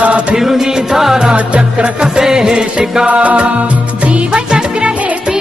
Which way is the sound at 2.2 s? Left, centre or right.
Right.